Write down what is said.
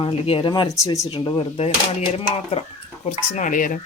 നാളികേരം അരച്ച് വെച്ചിട്ടുണ്ട്. വെറുതെ നാളികേരം മാത്രം, കുറച്ച് നാളികേരം.